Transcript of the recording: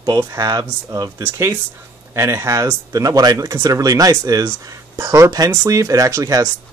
both halves of this case, and it has what I consider really nice is per pen sleeve, it actually has